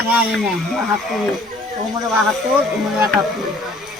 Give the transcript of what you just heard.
না, 72, ওমরে 72, উমরে 71।